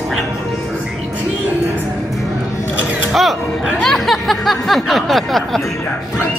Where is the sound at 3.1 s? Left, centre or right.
Centre.